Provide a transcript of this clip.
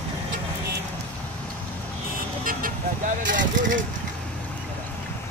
يا جابر يا زول.